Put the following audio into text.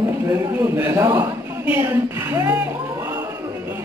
Very good. May asawa? Meron.